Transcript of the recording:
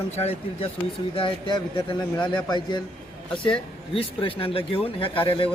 शाळेतील ज्या सोयीसुविधा आहेत त्या विद्यार्थ्यांना मिळाल्या पाहिजे, असे 20 प्रश्नांना घेऊन ह्या कार्यालयावर.